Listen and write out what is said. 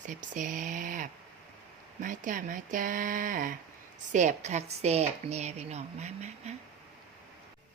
แซ่บๆ มาจ้า มาจ้า แซ่บคักแซ่บแน่พี่น้อง มามามา